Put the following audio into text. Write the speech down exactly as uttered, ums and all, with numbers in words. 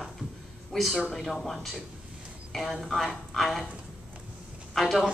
We certainly don't want to. And I, I, I don't.